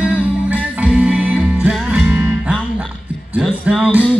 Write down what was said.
As the needle drop, I'll knock the dust off.